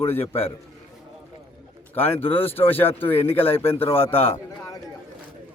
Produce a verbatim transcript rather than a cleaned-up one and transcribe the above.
కూడా చెప్పారు. కానీ దురదృష్టవశాత్తు ఎన్నికలు అయిపోయిన తర్వాత.